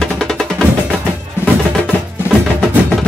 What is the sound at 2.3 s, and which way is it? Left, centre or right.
Music, left.